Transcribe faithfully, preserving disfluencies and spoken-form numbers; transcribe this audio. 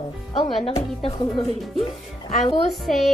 Oo nga, nakikita ko nga. Ang Jose.